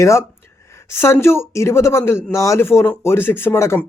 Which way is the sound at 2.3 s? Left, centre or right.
Left.